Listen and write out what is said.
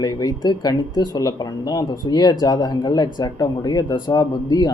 வைத்து கணித்து சொல்ல பலன் தான். அந்த சுய ஜாதகங்களில் எக்ஸாக்டாக உங்களுடைய தசா புத்தி.